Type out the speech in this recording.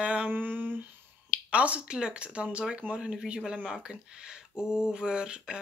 Als het lukt, dan zou ik morgen een video willen maken over